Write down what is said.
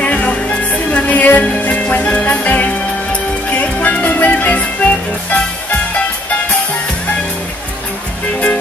Sé valiente, cuéntale que cuando vuelves.